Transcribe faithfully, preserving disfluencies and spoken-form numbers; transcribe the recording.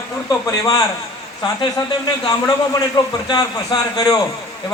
પૂરતો પરિવાર, સાથે સાથે એમને ગામડામાં પણ એટલો પ્રચાર પ્રસાર કર્યો. એવા.